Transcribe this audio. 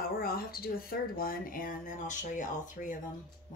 I'll have to do a third one, and then I'll show you all three of them.